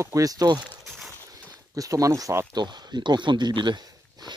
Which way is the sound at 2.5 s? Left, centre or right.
Right.